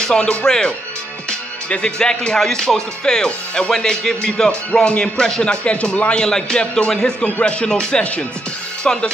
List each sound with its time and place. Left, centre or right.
0.0 s speech: centre
7.2 s speech: left
7.6 s speech: centre